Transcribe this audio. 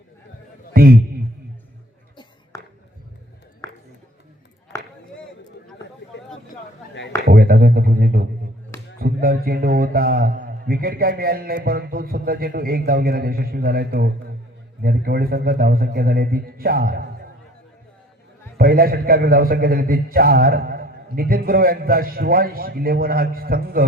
3. होऊयात अजून पुढे चेंडू. सुंदर चेंडू होता, विकेट काय मिळाली नाही, परंतु सुंदर चेंडू, एक धाव घेण्यात यशस्वी झालाय तो नेरकेवाडी संघ. धावसंख्या झाली ती 4. पहिल्या षटकाकडे धावसंख्या झाली ती 4. नितीन गुरव यांचा शिवांश 11 हा संघ.